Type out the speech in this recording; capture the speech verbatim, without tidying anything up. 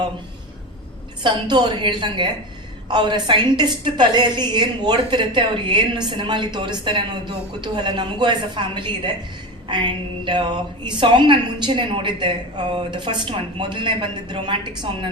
ಸಂತು ಅವ್ರು ಹೇಳ್ದಂಗೆ ಅವರ ಸೈಂಟಿಸ್ಟ್ ತಲೆಯಲ್ಲಿ ಏನು ಓಡ್ತಿರುತ್ತೆ, ಅವ್ರು ಏನು ಸಿನಿಮಾಲಿ ತೋರಿಸ್ತಾರೆ ಅನ್ನೋದು ಕುತೂಹಲ ನಮಗೂ as a family ಇದೆ. ಆ್ಯಂಡ್ ಈ ಸಾಂಗ್ ನಾನು ಮುಂಚೆನೇ ನೋಡಿದ್ದೆ, the first one, ಮೊದಲನೇ ಬಂದಿದ್ದು ರೊಮ್ಯಾಂಟಿಕ್ ಸಾಂಗ್. ನಾನು.